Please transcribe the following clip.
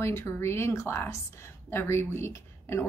Going to a reading class every week in